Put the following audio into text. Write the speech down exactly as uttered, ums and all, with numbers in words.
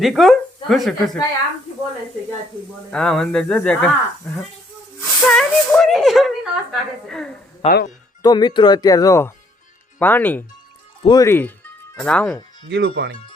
દીકુ, ખુશ ખુશ. ભાઈ આમથી બોલે છે, ક્યાંથી બોલે? હા, અંદર જો દેખા. હા. હાલો તો મિત્રો, અત્યારે જો પાણી પૂરી અને આ હું ગીલું પાણી.